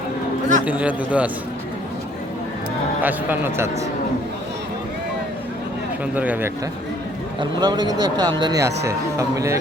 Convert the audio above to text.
2-3 litre দুধও আছে। 55 চাচ্ছে। সুন্দর গাভি একটা। আর মোটামুটি কিন্তু একটা আমদানি আছে সব মিলে।